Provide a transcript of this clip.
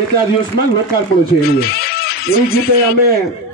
2-4 દિવસમાં લોકાર્પણ છે એનું. એવી જ રીતે અમે.